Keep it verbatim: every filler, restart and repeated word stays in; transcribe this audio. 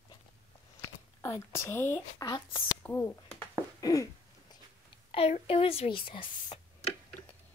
A day at school. I, it was recess.